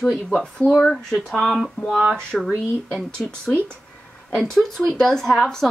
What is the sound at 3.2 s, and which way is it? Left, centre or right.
Speech, left.